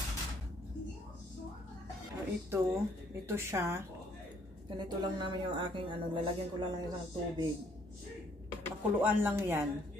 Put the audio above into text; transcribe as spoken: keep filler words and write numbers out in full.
So, ito, ito siya. Ganito lang naman yung aking ano, lalagyan ko lang lang ng tubig. Pakuluan lang yan.